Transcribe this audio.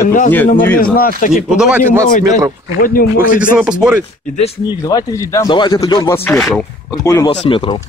Нет, не видно. Знак, Ну давайте 20 метров. Вы хотите со мной поспорить? Іде сніг, давайте відійдемо. Давайте отойдем 20 метров. Отходим 20 метров.